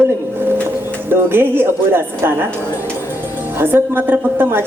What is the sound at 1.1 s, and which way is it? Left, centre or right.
Speech, right.